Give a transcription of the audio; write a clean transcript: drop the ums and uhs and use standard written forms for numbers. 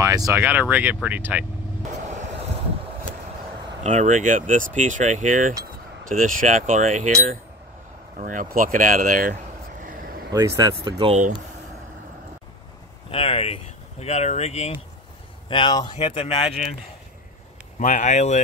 So I gotta rig it pretty tight. I'm gonna rig up this piece right here to this shackle right here, and we're gonna pluck it out of there. At least that's the goal. Alrighty, we got our rigging. Now, you have to imagine my eyelid.